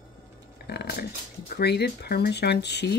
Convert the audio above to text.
Grated Parmesan cheese.